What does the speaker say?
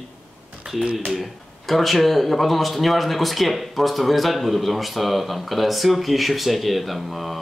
Короче, я подумал, что неважные куски я просто вырезать буду, потому что там, когда я ссылки ищу всякие, там,